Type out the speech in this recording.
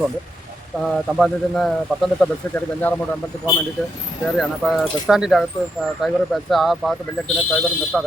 തമ്പാനൂരിൽ നിന്ന് പത്തനംതിട്ട ബസ് കയറി വെഞ്ഞാറമൂട് അമ്പലത്തിൽ പോകാൻ വേണ്ടിയിട്ട് കയറിയാണ്. അപ്പോൾ ബസ് സ്റ്റാൻഡിന്റെ അകത്ത് ഡ്രൈവർ ബസ് ആ ഭാഗത്ത് ബെല്ലടിക്കുന്ന ഡ്രൈവർ നിർത്താതെ.